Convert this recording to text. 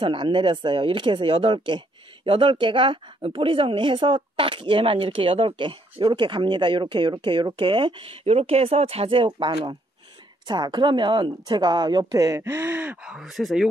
안 내렸어요. 이렇게 해서 8개. 8개가 뿌리 정리해서 딱 얘만 이렇게 8개. 요렇게 갑니다. 요렇게, 요렇게, 요렇게. 요렇게 해서 자재옥 10,000원. 자, 그러면 제가 옆에, 아우, 세상에.